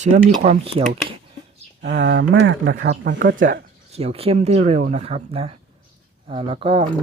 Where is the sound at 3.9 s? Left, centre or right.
Right.